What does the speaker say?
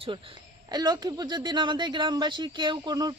এই লক্ষ্মী পুজোর দিন আমাদের গ্রামবাসী কেউ কোনো